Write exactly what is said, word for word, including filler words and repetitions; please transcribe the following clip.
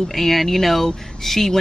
And you know, she went